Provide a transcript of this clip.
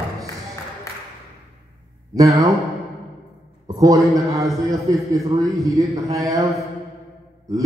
Now, according to Isaiah 53, he didn't have